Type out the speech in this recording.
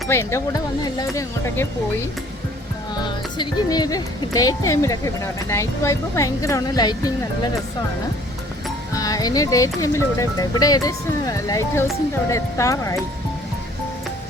അപ്പോൾ എന്റെ കൂടെ വന്ന എല്ലാവരും എങ്ങോട്ടൊക്കെ പോയി. ശരിക്കും ഇനി ഒരു ഡേ ടൈമിലൊക്കെ ഇവിടെ വരണം. നൈറ്റ് വൈബ് ഭയങ്കരമാണ്, ലൈറ്റിങ് നല്ല രസമാണ്. ഇനി ഡേ ടൈമിൽ ഇവിടെ ഏകദേശം ലൈറ്റ് ഹൗസിന്റെ അവിടെ എത്താറായി.